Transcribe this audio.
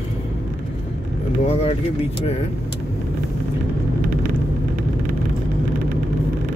लोहाघाट के बीच में है।